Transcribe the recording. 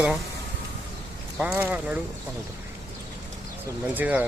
పా నడు అంటారు. సో మంచిగా.